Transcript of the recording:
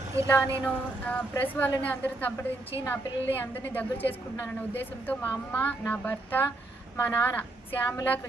ఇలా నేను ప్రెస్ వాళ్ళని అందరిని సంప్రదించి నా పిల్లల్ని అందరినీ దగ్గర చేసుకుంటున్నాననే ఉద్దేశంతో మా అమ్మ, నా భర్త, మా నాన్న శ్యామల.